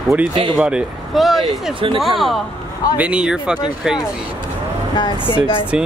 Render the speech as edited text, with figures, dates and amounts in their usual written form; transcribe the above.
What do you think about it? Fuck, this is small. Turn the camera. Vinny, you're fucking crazy. Nah, I'm kidding, guys.